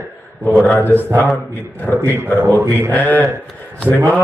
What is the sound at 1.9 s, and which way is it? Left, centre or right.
Speech, left.